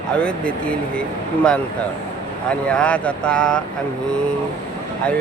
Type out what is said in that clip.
अयोध्येतील हे विमानतळ. आणि आज आता आम्ही.